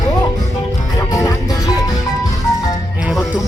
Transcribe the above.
그렇게는 안 되지.